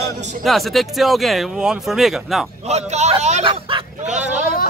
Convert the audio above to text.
Não, você tem que ser alguém, o Homem-Formiga? Não. Oh, caralho! Caralho!